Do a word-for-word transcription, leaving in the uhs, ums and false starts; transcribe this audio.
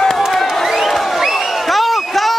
K O! K O!